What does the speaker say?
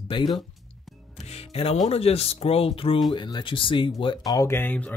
Beta. And I want to just scroll through and let you see what all games are.